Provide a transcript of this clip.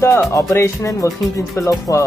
The operation and working principle of